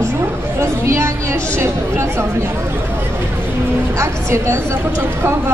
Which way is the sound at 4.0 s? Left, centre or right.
Right.